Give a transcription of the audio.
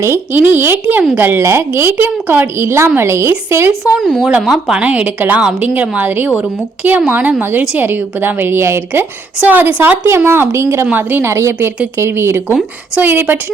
இனி ஏடிஎம்களில் ATM card இல்லாமலேயே cellphone மூலமாக பணம் எடுக்கலாம் அப்படிங்கிற மாதிரி ஒரு முக்கியமான மகிழ்ச்சி அறிவிப்பு தான் வெளியாயிருக்கு. ஸோ அது சாத்தியமா அப்படிங்கிற மாதிரி நிறைய பேருக்கு கேள்வி இருக்கும். ஸோ இதை பற்றி.